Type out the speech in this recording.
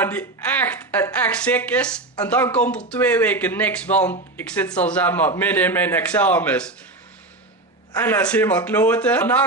Die echt en echt sick is. En dan komt er 2 weken niks, want ik zit al zeg maar midden in mijn examens. En dat is helemaal kloten. Daarna